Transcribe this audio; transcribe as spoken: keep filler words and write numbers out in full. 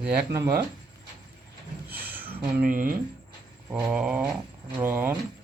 এক নম্বর সমীকরণ।